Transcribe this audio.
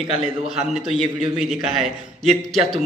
निकाले दो, हमने तो ये वीडियो में ही देखा है। ये क्या तुम।